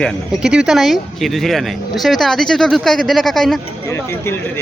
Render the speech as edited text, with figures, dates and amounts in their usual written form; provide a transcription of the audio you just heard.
हे किती वितान आहे? ही दुसऱ्या नाही. दुसऱ्या वितान. आधीच्या वितान दूध काय दिलं का काय ना? 3-3 लिटर.